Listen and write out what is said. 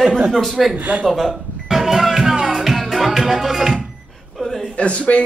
Kijk hoe die nog swingt, let op, hè. Oh, nee. Een swing.